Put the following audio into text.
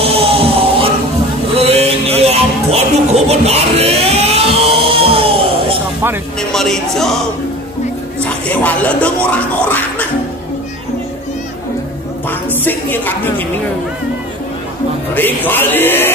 Ring Hyang Paduka Betara. Né marica. Sakéwala dong orang-orang nah. Pang sing ya kanti kéné. Rikala